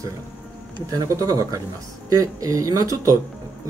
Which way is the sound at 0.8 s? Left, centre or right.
Right.